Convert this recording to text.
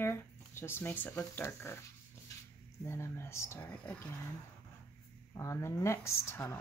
Just makes it look darker. And then I'm going to start again on the next tunnel.